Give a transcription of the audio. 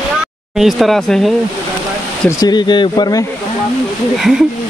इस तरह से है चिरचिरी के ऊपर में।